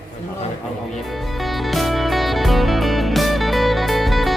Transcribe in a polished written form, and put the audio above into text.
(no speech)